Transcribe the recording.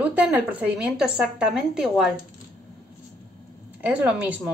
Gluten, el procedimiento exactamente igual. Es lo mismo.